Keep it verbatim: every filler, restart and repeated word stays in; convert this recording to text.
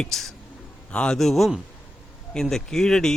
அதுவும் இந்த கீழடி.